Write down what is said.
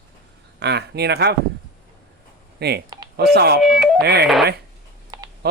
นี่นะครับ นี่ทดสอบนี่เห็นไหม